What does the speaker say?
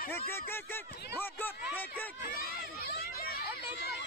Kick, kick, kick, kick. Good, good. Kick, kick.